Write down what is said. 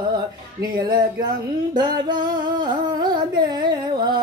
నీలగంధరా దేవా.